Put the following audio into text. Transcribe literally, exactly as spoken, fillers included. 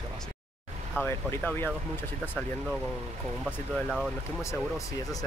A ver, ahorita había dos muchachitas saliendo con, con un vasito de helado. No estoy muy seguro si ese